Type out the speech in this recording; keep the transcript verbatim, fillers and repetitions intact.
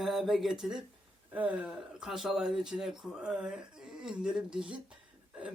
Eve getirip e, kasaların içine e, indirip dizip.